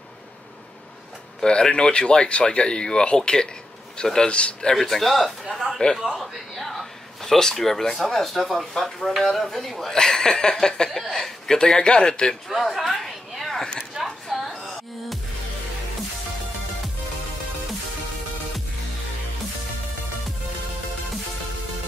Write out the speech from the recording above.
But I didn't know what you liked, so I got you a whole kit. So it does everything. Good stuff. That ought to do all of it, yeah. It's supposed to do everything. Some of that stuff I was about to run out of anyway. Good thing I got it then. Good timing, yeah. Good job, son.